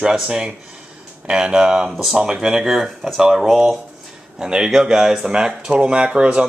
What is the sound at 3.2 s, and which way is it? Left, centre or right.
Speech, centre.